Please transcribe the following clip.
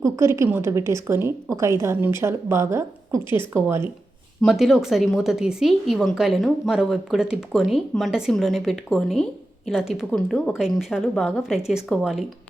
కుక్కర్కి మూత పెట్టేసుకొని ఒక 5-6 నిమిషాలు బాగా కుక్ చేసుకోవాలి. మధ్యలో ఒకసారి మూత తీసి ఈ వంకాయలను మరోవైపు కూడా తిప్పుకొని మంట సిమ్లోనే పెట్టుకొని ఇలా తిప్పుకుంటూ ఒక 5 నిమిషాలు బాగా ఫ్రై చేసుకోవాలి.